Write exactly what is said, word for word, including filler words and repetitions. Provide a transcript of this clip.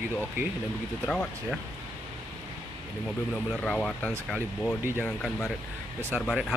Begitu oke dan begitu terawat ya. Ini mobil benar-benar rawatan sekali, bodi jangankan baret besar, baret.